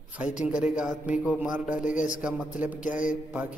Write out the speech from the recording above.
Fighting करेगा, आदमी को मार डालेगा। इसका मतलब क्या है?